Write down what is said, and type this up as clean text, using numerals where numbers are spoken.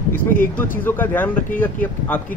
इसमें एक दो चीज़ों का ध्यान रखिएगा कि आपकी